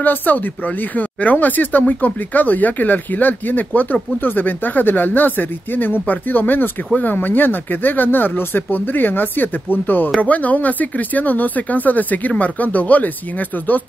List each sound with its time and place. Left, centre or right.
0.0 s speech: left
10.1 s speech: left